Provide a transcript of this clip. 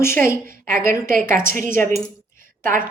মশাই 11টায় কাছারি যাবেন। তার।